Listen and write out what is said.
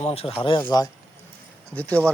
মানুষের হারিয়ে যায়, দ্বিতীয়বার।